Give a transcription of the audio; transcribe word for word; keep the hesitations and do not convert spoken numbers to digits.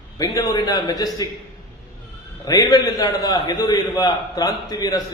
ಬೆಂಗಳೂರಿನ Majestic railway ನಿಲ್ದಾಣದ ಎದುರು ಇರುವ ಕ್ರಾಂತಿವೀರ.